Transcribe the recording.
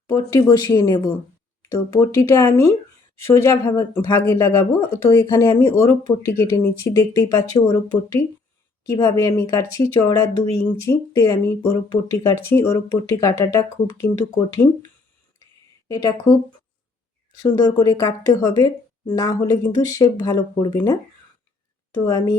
পট্টি বসিয়ে নেব। তো পট্টিটা আমি সোজা ভাগে লাগাবো। তো এখানে আমি ওরপ পট্টি কেটে নিচ্ছি। দেখতেই পাচ্ছ ওরপ পট্টি কিভাবে আমি কাটছি। চওড়া 2 ইঞ্চিতে আমি ওরপ পট্টি কাটছি। ওরপ পট্টি কাটাটা খুব কিন্তু কঠিন, এটা খুব সুন্দর করে কাটতে হবে, না হলে কিন্তু শেপ ভালো পড়বে না। তো আমি